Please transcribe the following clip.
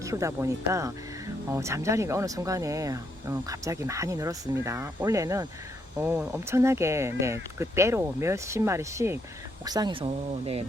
키우다 보니까 잠자리가 어느 순간에 갑자기 많이 늘었습니다. 원래는 엄청나게 그 때로 몇십 마리씩 옥상에서.